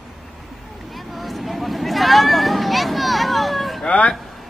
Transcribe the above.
Okay.